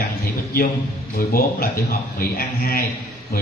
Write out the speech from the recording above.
Trần Thị Bích Dung, 14 là tiểu học Mỹ An 2.